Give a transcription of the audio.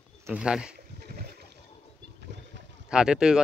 Ừ, thả đi. Thả từ từ.